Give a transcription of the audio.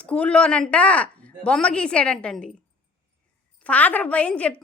స్కూల్లోనంట బొమ్మ గీసాడంటండి. ఫాదర్ భయం.